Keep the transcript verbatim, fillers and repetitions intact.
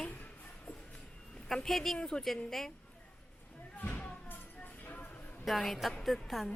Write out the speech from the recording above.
약간 패딩 소재인데 굉장히 따뜻한.